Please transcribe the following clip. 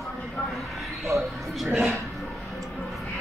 Sure.